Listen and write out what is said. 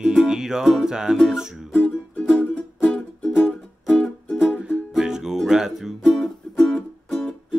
You eat all the time, it's true. Veggies go right through.